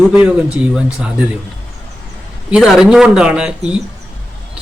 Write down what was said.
ദുരുപയോഗം ചെയ്യുവാൻ സാധ്യതയുണ്ട്. ഇതറിഞ്ഞുകൊണ്ടാണ് ഈ